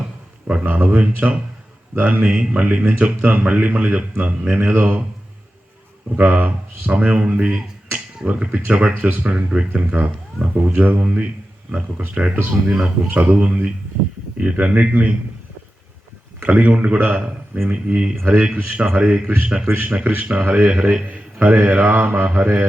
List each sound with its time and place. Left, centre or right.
0.6 s speech: right
4.6 s speech: right
6.1 s speech: right
9.3 s speech: right
16.4 s speech: right
17.7 s speech: right